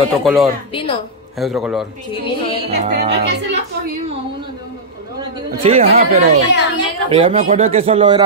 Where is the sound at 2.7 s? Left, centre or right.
Right.